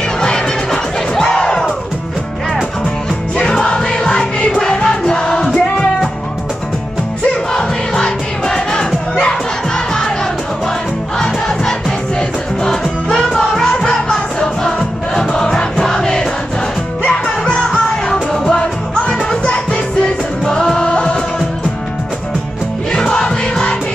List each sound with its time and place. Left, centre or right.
0.2 s crowd: centre
3.3 s music: centre
7.5 s crowd: centre
11.1 s crowd: centre
12.2 s music: centre
22.9 s music: centre